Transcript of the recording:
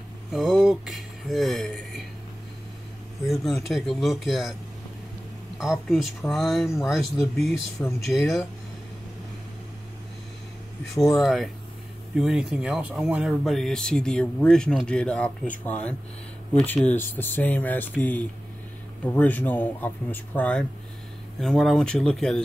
Okay, we're going to take a look at Optimus Prime, Rise of the Beast from Jada. Before I do anything else, I want everybody to see the original Jada Optimus Prime, which is the same as the original Optimus Prime. And what I want you to look at is